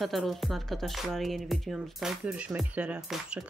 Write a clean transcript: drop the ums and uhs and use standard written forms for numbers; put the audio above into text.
Kadar olsun arkadaşlar. Yeni videomuzda görüşmek üzere. Hoşça.